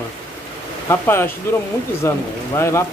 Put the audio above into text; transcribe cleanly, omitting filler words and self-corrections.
Rapaz, acho que dura muitos anos, velho. Vai lá.